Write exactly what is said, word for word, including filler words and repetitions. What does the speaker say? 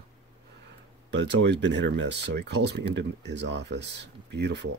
But it's always been hit or miss. So he calls me into his office, beautiful.